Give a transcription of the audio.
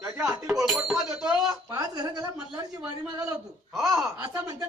त्याच्या हाती गोळकोटमा देतो. पाच घर त्याला मल्हारची वारी मागायला होतो. हा. असं म्हणतात.